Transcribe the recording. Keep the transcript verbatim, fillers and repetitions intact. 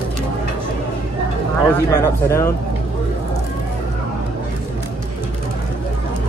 I always eat mine upside down.